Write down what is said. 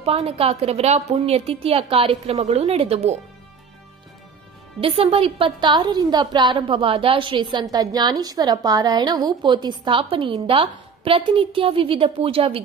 ಸೋಪಾನಕಾಕರವರ ಪುಣ್ಯತಿಥಿಯ ಕಾರ್ಯಕ್ರಮಗಳು ನಡೆದವು. ಡಿಸೆಂಬರ್ 26ರಿಂದ ಪ್ರಾರಂಭವಾದ ಶ್ರೀ ಸಂತ ಜ್ಞಾನೇಶ್ವರ ಪಾರಾಯಣವು ಪೋತಿ ಸ್ಥಾಪನೆಯಿಂದ ಪ್ರತಿನಿತ್ಯ ವಿವಿಧ ಪೂಜಾ.